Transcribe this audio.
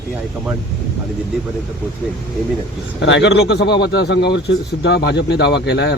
मी high command आणि दिल्लीपर्यंत पोहोचवेन हे मी नक्कीच सांगेन. रायगड लोकसभा मतदारसंघावर सुद्धा भाजपने दावा केला आहे.